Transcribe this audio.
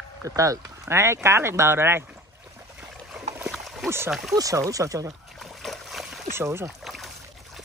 Từ từ. Đấy, cá lên bờ rồi đây. Úi trời, úi trời, úi trời, trời. Úi trời, úi trời.